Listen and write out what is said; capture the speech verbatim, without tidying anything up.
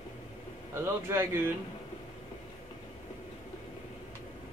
Hello, Dragoon.